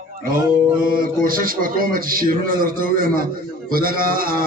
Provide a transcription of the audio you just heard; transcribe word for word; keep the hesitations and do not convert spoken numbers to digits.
او کوشش به کوم چې شعرونه درته ووایم، خو دغه.